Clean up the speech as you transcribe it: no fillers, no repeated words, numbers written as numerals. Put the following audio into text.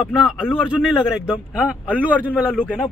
अपना अल्लू अर्जुन नहीं लग रहा एकदम? हाँ, अल्लू अर्जुन वाला लुक है ना।